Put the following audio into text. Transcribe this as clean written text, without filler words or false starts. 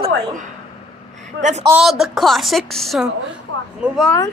That's all the classics. So move on.